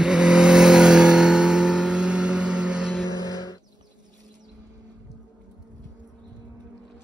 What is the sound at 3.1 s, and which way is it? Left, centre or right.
Vehicle, right.